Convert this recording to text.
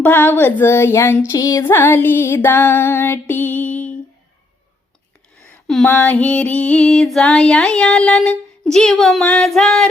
भावज यांची झाली दाटी. माहेरी जाया यालन जीव माझा.